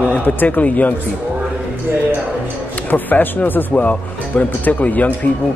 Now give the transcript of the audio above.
And particularly young people. Professionals as well, but in particular young people.